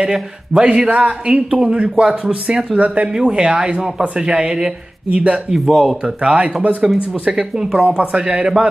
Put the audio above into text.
Vai girar em torno de 400 até R$ 1.000 uma passagem aérea ida e volta, tá? Então, basicamente, se você quer comprar uma passagem aérea barata,